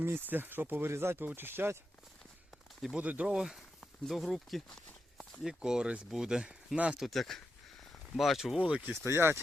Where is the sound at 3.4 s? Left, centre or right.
Centre.